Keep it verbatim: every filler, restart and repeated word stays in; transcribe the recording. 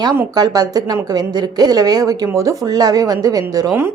முக்கால் பதத்துக்கு நமக்கு வெந்திருக்கு. இதில் வேக வைக்கும் போது ஃபுல்லாகவே வந்து வெந்துடும்.